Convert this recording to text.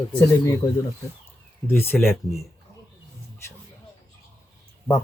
ছেলে মেয়ে কয়জন আপনার? দুই ছেলে এক মেয়ে। ইনশাআল্লাহ। বাপ।